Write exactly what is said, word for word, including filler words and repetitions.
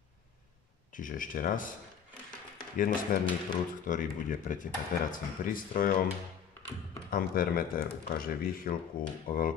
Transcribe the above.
Čiže ešte raz. Jednosmerný prúd, ktorý bude pretekať meracím prístrojom. Ampermeter ukáže výchylku o veľkosti.